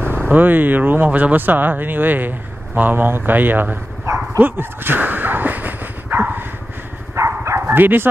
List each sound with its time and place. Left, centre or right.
0.0 s speech: right
4.4 s dog: right
7.2 s bow-wow: right